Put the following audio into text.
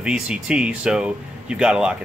VCT, so you've got to lock it.